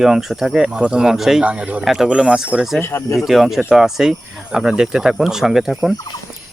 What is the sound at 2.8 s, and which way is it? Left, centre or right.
Speech, left.